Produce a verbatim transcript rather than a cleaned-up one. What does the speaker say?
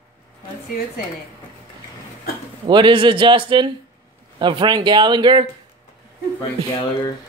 Let's see what's in it. What is it, Justin? A Frank Gallagher? Frank Gallagher.